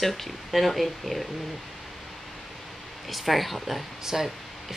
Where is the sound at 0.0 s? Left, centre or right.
Centre.